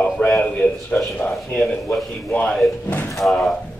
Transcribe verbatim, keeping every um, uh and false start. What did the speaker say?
Bradley, we had a discussion about him and what he wanted. Uh,